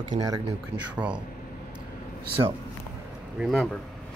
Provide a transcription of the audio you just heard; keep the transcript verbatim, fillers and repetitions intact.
Looking at a new control. So remember,